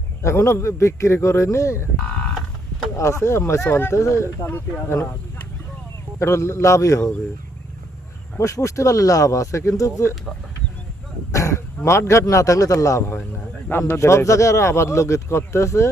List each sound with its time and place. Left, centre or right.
0.2 s speech: left
2.9 s speech: left
4.4 s speech: left
6.1 s speech: left
8.4 s speech: left
11.3 s throat clearing: left
11.8 s speech: left
13.7 s speech: left